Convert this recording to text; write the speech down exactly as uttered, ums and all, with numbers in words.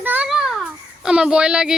আমার ভয় লাগে।